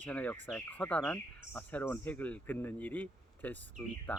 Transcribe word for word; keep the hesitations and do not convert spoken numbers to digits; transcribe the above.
역사에 커다란 새로운 획을 긋는 일이 될 수도 있다.